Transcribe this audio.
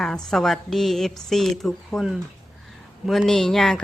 สวัสดี FC ทุกคน มื้อนี้ย่า